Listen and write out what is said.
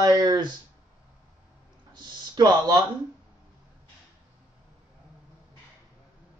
Flyers, Scott Laughton.